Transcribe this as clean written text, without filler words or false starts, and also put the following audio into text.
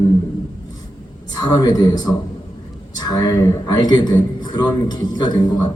사람에 대해서 잘 알게 된 그런 계기가 된 것 같아요.